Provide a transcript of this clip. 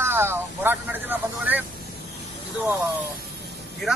ಹೋರಾಟ ನಡೆದಿಲ್ಲ ಬಂಧುಗಳೇ, ಇದು.